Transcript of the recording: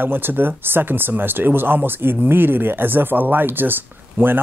I went to the second semester. It was almost immediately as if a light just went